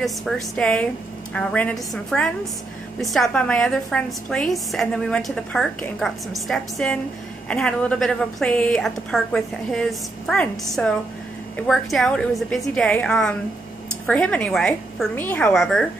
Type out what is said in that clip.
This first day, I ran into some friends. We stopped by my other friend's place, and then we went to the park and got some steps in and had a little bit of a play at the park with his friend. So it worked out. It was a busy day, for him anyway. For me, however,